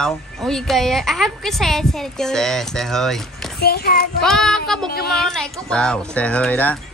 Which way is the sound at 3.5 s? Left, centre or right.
Left.